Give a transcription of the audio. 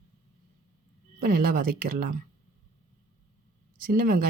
இப்போ நல்லா வதக்கிடலாம். சின்ன வெங்காயம்.